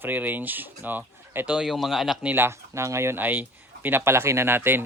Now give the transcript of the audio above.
Free range, no. Ito yung mga anak nila na ngayon ay pinapalaki na natin.